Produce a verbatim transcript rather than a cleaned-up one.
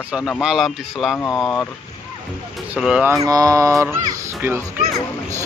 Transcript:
Suasana malam di Selangor. Selangor Skills Games.